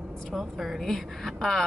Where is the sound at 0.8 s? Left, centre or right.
Centre.